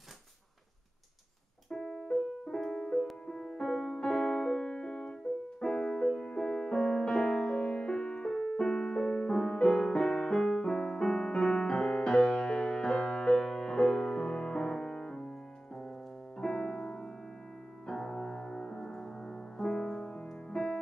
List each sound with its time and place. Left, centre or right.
1.7 s piano: centre
3.3 s music: centre
16.3 s piano: centre
17.8 s music: centre